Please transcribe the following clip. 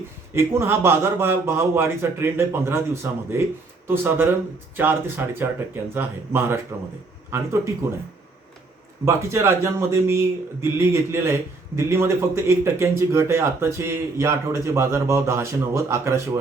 एकूण हा बाजार भाव वाढीचा ट्रेंड आहे 15 दिवसामध्ये, तो साधारण 4 ते 4.5 टक्क्यांचा आहे महाराष्ट्रामध्ये आणि तो टिकून आहे. बाकीच्या राज्यांमध्ये मी दिल्ली घेतलेलं आहे. दिल्लीमध्ये फक्त 1 टक्क्यांची घट आहे. आत्ताचे या आठवड्याचे बाजारभाव 1090 1100.